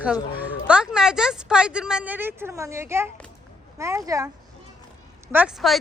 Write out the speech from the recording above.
Bak Mercan, Spiderman nereye tırmanıyor, gel. Mercan. Bak.